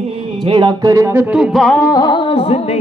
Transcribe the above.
जेड़ा करन तू बाज।